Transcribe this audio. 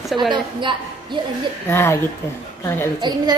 Atau enggak, yuk lanjut. Nah gitu. Kalau nggak lucu. Misalnya.